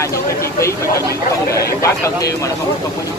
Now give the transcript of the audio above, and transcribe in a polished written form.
Những cái chi phí mà cho những công nghệ quá cao siêu mà nó không có.